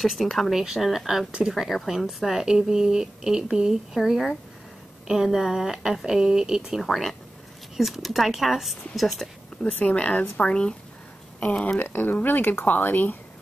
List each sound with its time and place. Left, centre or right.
0.0 s a woman's voice: centre
6.8 s speech: centre
9.6 s speech: left
11.8 s speech: left